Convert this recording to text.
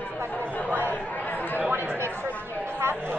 Respectful way. You wanted to make sure that you kept